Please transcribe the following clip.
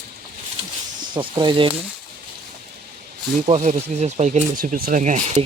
Subscribe చేయండి. మీకోసం risk చేసి పైకి వెళ్ళి చూపించడానికి.